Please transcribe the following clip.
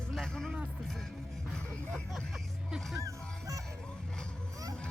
এগুলো এখনো নাচতেছে।